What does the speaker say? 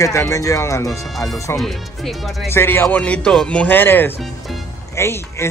Que también llevan a los hombres. Sí, correcto. Sería bonito, mujeres. Ey,